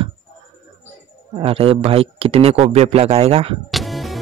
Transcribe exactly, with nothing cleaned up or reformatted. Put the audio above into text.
अरे भाई कितने को वेब लगाएगा।